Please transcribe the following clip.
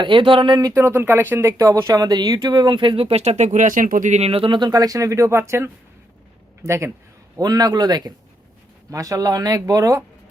এই ধরনের নিত্য নতুন কালেকশন দেখতে অবশ্যই আমাদের ইউটিউব এবং ফেসবুক পেজটাতে ঘুরে আসেন, প্রতিদিনই নতুন নতুন কালেকশনের ভিডিও পাচ্ছেন। দেখেন ওড়নাগুলো দেখেন, মাশাআল্লাহ অনেক বড়।